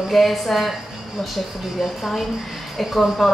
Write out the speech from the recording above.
Borghese, lo chef di Real Time, e con Paola.